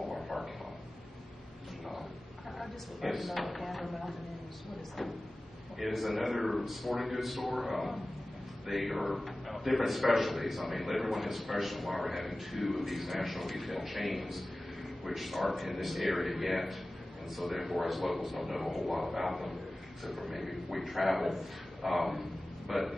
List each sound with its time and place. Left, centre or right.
2.6 s a man's voice: centre
5.9 s a man's voice: centre